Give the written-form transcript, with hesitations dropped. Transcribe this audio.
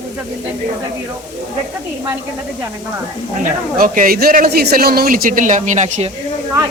Villain, who's the hero, ഇതൊക്കെ തീരുമാനിക്കേണ്ടത് ജനങ്ങളാണ്. ഓക്കെ, ഇതുവരെയുള്ള സീസണിലൊന്നും വിളിച്ചിട്ടില്ല മീനാക്ഷിയെ. ആ.